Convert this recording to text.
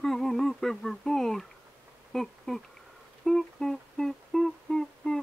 Newspaper.